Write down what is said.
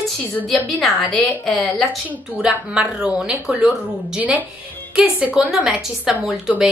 Ho deciso di abbinare la cintura marrone color ruggine, che secondo me ci sta molto bene.